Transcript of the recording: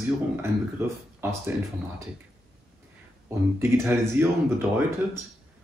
Ein Begriff aus der Informatik. Und Digitalisierung bedeutet,